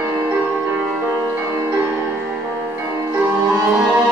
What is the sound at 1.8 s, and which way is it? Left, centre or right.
Music, right.